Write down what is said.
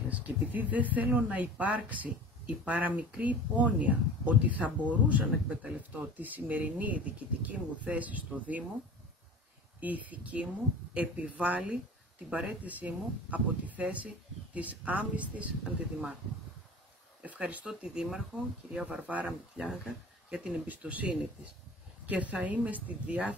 Και επειδή δεν θέλω να υπάρξει η παραμικρή υπόνοια ότι θα μπορούσα να εκμεταλλευτώ τη σημερινή διοικητική μου θέση στο Δήμο, η ηθική μου επιβάλλει την παραίτησή μου από τη θέση της άμισθης αντιδημάρχου. Ευχαριστώ τη Δήμαρχο, κυρία Βαρβάρα Μητλιάγκα, για την εμπιστοσύνη της και θα είμαι στη διάθεση.